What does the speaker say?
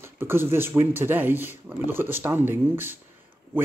Because of this win today, let me look at the standings.